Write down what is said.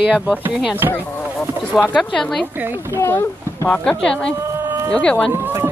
You have both of your hands free. Just walk up gently. Okay. Walk up gently. You'll get one.